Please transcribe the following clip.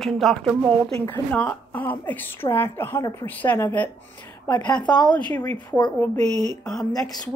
Dr. Moulding could not extract 100% of it. My pathology report will be next